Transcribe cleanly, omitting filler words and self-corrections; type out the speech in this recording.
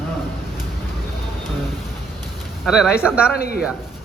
అరే రైస్ అంతారా నీకు ఇక?